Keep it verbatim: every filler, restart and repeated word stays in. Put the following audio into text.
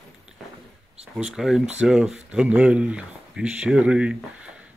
Спускаемся в тоннель пещеры.